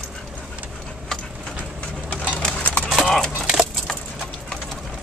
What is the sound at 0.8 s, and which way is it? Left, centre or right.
Tick-tock, centre.